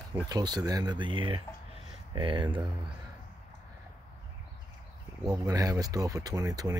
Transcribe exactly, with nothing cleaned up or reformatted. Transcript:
We're close to the end of the year, and uh, what we're gonna have in store for twenty twenty.